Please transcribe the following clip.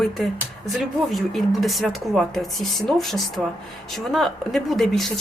Робити з любов'ю і буде святкувати оці всі новшества, що вона не буде більше.